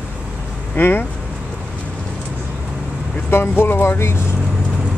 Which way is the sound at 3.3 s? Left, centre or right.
Left.